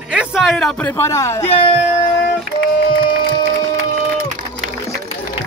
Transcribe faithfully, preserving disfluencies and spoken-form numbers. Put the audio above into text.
Esa era preparada. ¡Tiempo!